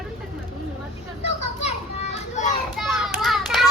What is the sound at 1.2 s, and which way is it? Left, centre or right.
Children playing, left.